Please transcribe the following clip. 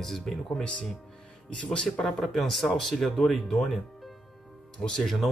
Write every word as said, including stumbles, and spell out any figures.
Bem no comecinho. E se você parar para pensar, Auxiliadora Idônea, ou seja, não